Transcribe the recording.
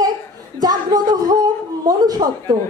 জাগ্রত হোক মনুষ্যত্ব।